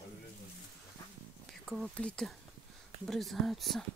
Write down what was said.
Пиковые плиты брызгаются.